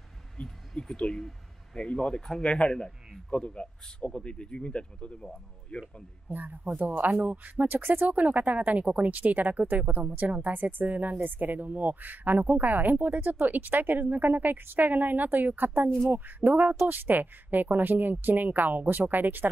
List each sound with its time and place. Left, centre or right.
0.4 s a man's voice: centre
6.2 s speech: right